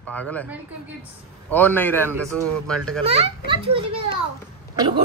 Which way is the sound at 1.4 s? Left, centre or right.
Centre.